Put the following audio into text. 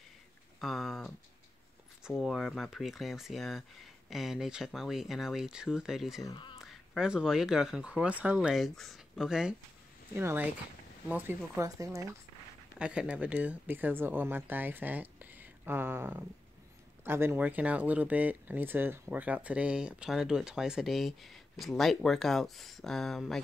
For my preeclampsia, and they checked my weight, and I weigh 232. First of all, your girl can cross her legs, okay? You know, like most people cross their legs. I could never do because of all my thigh fat. I've been working out a little bit. I need to work out today. I'm trying to do it twice a day. Just light workouts. I